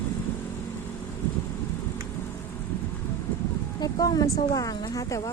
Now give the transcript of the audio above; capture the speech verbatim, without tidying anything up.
ในกล้องมันสว่างนะคะ แต่ว่า